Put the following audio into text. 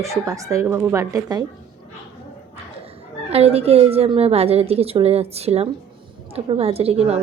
পরশু 5 তারিখ বাবুর বার্থডে, তাই। আর এদিকে এই যে আমরা বাজারের দিকে চলে যাচ্ছিলাম, তারপর বাজারে গিয়ে বাবু।